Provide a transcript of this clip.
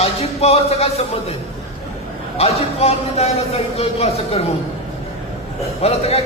अजित पवारचा काय संबंध आहे? अजित पवारनी जायला सांगितलंय तू असं कर म्हणून. मला तर काय.